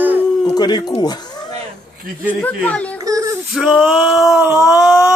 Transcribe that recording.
Кукаріку. Кікіріки.